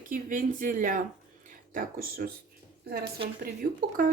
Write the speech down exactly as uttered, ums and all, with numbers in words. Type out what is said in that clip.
Такі вензеля. Також ось зараз вам прев'ю покажу.